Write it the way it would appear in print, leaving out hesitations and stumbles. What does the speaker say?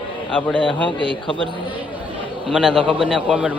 આપણે શું કે ખબર છે? મને તો ખબર નહીં, કોમેન્ટ.